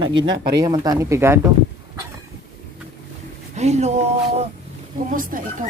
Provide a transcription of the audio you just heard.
Gid na pareha man tani pigado. Hello. Kumusta ikaw?